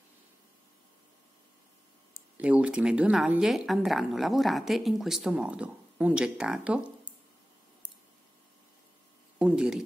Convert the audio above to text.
Le ultime due maglie andranno lavorate in questo modo: un gettato, un diritto.